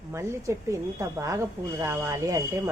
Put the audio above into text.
మల్లి చెట్టు ఇంత బాగా పూలు రావాలి అంటే.